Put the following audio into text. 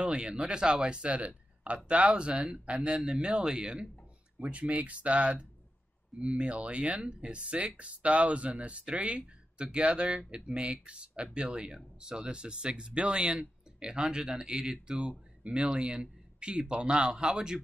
Notice how I said it. 1,000 and then the million, which makes that million is 6,000 is 3. Together it makes a billion. So this is 6 billion, 882 million people. Now, how would you